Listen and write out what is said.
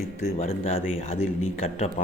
நினைத்து வருந்தாதே. அதில் நீ கற்ற.